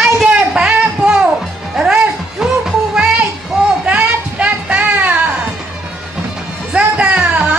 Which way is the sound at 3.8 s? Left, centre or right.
Centre.